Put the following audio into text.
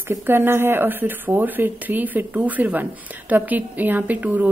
Skip करना है और फिर 4, फिर 3, फिर 2, फिर 1। तो आपकी यहाँ पे 2 रो।